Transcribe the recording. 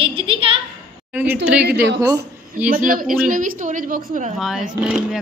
बेइज्जती का। की ट्रिक देखो, ये इसमें मतलब इसमें भी स्टोरेज बॉक्स बना। हाँ, इसमें भी।